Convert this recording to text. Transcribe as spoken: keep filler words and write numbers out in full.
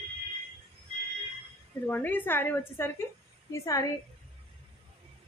ఇదిగోండి ఈ శారీ వచ్చేసరికి ఈ శారీ.